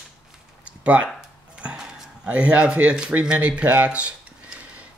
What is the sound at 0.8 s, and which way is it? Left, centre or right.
Speech, centre.